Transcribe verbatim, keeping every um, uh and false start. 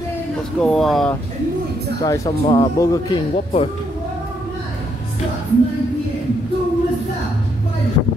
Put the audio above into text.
Let's go uh, try some uh, Burger King Whopper.